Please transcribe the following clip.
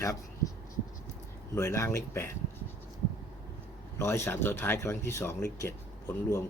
ครับ หน่วยล่างเลข8 103ตัวท้ายครั้งที่2เลข7ผลรวม